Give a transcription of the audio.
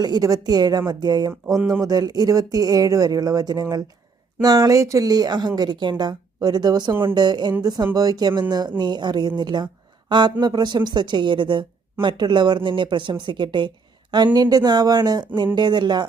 27-ാം അധ്യായം 1 മുതൽ 27 വരെയുള്ള വചനങ്ങൾ. നാളെ ചൊല്ലി അഹങ്കരിക്കേണ്ട. ഒരു ദിവസം കൊണ്ട് എന്ത് സംഭവിക്കാമെന്ന് നീ അറിയുന്നില്ല. ആത്മപ്രശംസ ചെയ്യരുത്. മറ്റുള്ളവർ നിന്നെ പ്രശംസിക്കട്ടെ. അന്യന്റെ നാവാണ്, നിന്റേതല്ല.